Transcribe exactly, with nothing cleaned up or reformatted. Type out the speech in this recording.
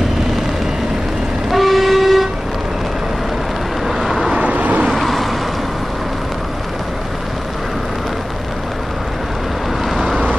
(no speech)